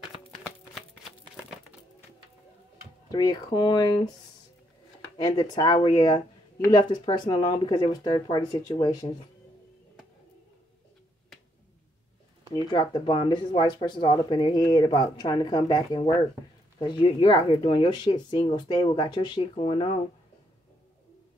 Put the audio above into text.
Three of Coins and the Tower. Yeah, you left this person alone because there was third-party situations. You dropped the bomb. This is why this person's all up in their head about trying to come back and work. Because you're out here doing your shit, single, stable, got your shit going on.